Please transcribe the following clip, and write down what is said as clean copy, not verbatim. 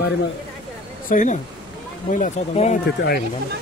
बारेमा छैन, महिला छ। त्यो आयो हुँदैन।